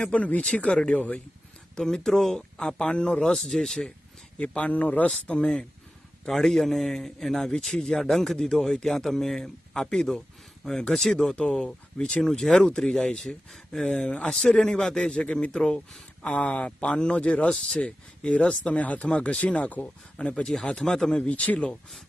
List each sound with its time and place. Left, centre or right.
0.0 s speech: left
2.0 s speech: centre
4.4 s speech: left
6.2 s a man's voice: centre; by 20.4 s left
20.4 s speech: centre